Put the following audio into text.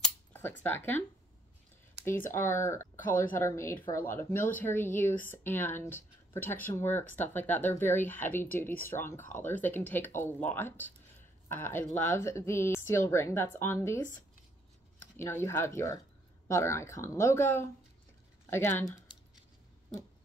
Clicks back in. These are collars that are made for a lot of military use and protection work, stuff like that. They're very heavy duty, strong collars. They can take a lot. I love the steel ring that's on these. You know, you have your Modern Icon logo. Again,